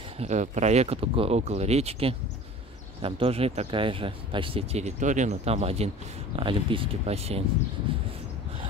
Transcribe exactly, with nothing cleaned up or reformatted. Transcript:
Проект около, около речки. Там тоже такая же почти территория, но там один олимпийский бассейн.